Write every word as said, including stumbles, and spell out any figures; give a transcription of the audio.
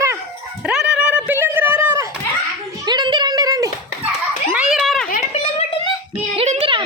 రా రా రా రా, పిల్లుంది, రా రా రా. ఈడుంది, రండి రండి. మయ్యి రా రా. ఈడుందిరా.